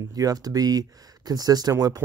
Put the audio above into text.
You have to be consistent with